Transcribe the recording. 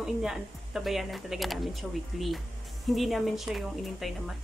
Inaantabayanan talaga namin siya weekly. Hindi namin siya yung inintay na.